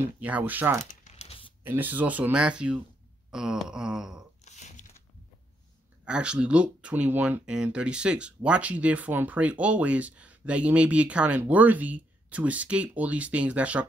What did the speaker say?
Yahawashi. And this is also Matthew, actually Luke 21 and 36. Watch ye therefore and pray always that ye may be accounted worthy to escape all these things that shall